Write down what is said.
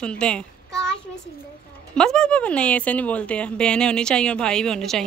सुनते हैं। काश मैं सिंगर था। बस बस बस, नहीं, ऐसे नहीं बोलते हैं। बहनें होनी चाहिए और भाई भी होने चाहिए।